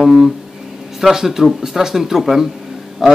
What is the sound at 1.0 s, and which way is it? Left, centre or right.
Speech, centre.